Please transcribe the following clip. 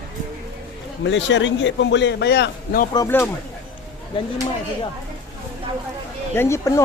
Malaysia ringgit pun boleh bayar, no problem. Janji mai saja. Janji penuh.